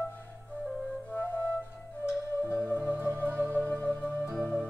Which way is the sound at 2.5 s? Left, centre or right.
Left.